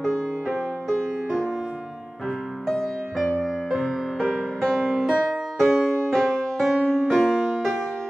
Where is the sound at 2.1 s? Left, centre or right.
Centre.